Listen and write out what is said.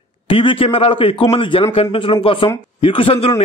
TV కెమెరాలకు ఎక్కువ మంది జనం కనిపించడం కోసం ఇరుకు సందులు.